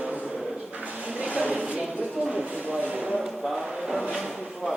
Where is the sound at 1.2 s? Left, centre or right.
Right.